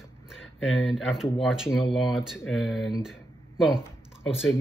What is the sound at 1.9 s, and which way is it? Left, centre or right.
Speech, centre.